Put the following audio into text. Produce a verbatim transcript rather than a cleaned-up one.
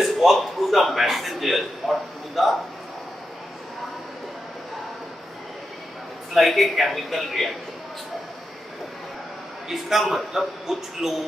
Work through the messages or through the, it's like a chemical reaction. इसका मतलब कुछ लोग।